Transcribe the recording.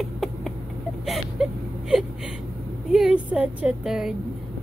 You're such a turd.